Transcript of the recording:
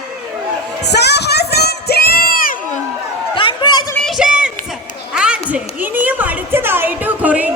സാഹസം team, congratulations. And ഇനിയും അടുത്തതായിട്ട് കുറെ.